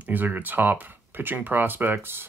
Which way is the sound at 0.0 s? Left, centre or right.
Right.